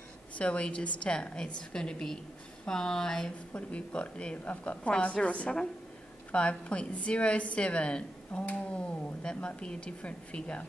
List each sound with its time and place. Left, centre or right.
0.4 s a woman's voice: left
3.5 s a woman's voice: left